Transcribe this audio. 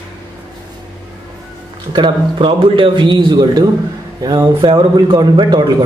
ఇక్కడ probability of E is equal to favourable count by total count.